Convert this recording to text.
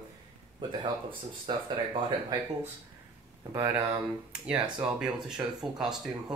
With the help of some stuff that I bought at Michael's. But yeah, so I'll be able to show the full costume.